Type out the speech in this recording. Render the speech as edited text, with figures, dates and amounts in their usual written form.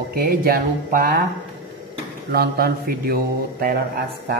Oke, jangan lupa nonton video Tyler Azka.